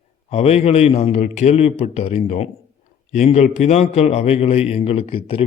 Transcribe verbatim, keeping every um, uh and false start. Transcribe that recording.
அவைகளை நாங்கள் கேள்விப்பட்டு அறிந்தோம். எங்கள் பிதாக்கள் அவைகளை எங்களுக்கு தெரிவி.